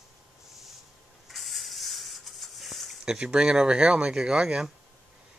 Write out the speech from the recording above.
If you bring it over here, I'll make it go again.